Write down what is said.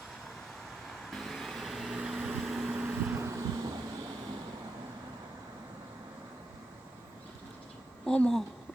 어머.